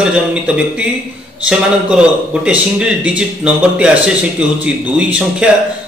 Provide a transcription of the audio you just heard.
ଜନ୍ମିତ ବ୍ୟକ୍ତି, ସେମାନଙ୍କର ଗୋଟେ ସିଙ୍ଗଲ ଡିଜିଟ୍ ନମ୍ବରଟି ଆସେ, ସେଟି ହେଉଛି 2 ସଂଖ୍ୟା।